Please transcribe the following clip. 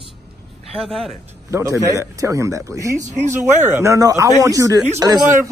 Have at it. Don't tell me that. Tell him that, please. He's aware of it. No, I want you to listen.